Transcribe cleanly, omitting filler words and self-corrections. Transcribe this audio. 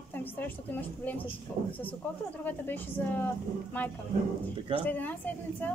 Ми сестра, защото имаше проблем с окото, а другата беше за майка ми. Така. След една седмица.